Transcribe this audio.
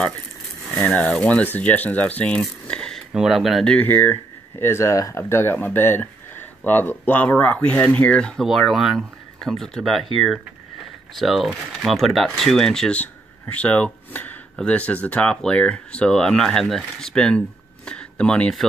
And one of the suggestions I've seen, and what I'm going to do here is I've dug out my bed. A lot of the lava rock we had in here, the water line comes up to about here. So I'm going to put about 2 inches or so of this as the top layer, so I'm not having to spend the money and fill.